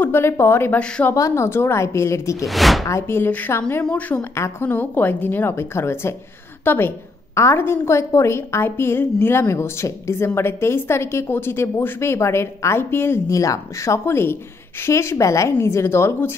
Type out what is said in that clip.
ফুটবলের পর এবার সবার নজর আইপিএল এর দিকে। আইপিএল এর সামনের মরশুম এখনও কয়েকদিনের অপেক্ষা রয়েছে, তবে আর দিন কয়েক পরেই আইপিএল নিলামে বসছে। ডিসেম্বরের 23 তারিখে কোচিতে বসবে এবারের আইপিএল নিলাম। সকলেই শেষ বেলায় নিজের দল গুছিয়ে।